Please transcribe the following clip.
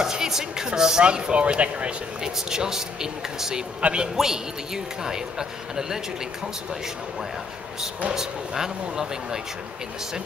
It's inconceivable. For a rug or a decoration? It's just inconceivable. I mean, we, the UK, an allegedly conservation-aware, responsible, animal-loving nation in the centre.